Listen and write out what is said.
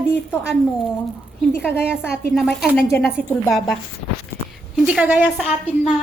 Dito ano, hindi kagaya sa atin na may, ay, nandyan na si Tulbaba. Hindi kagaya sa atin na.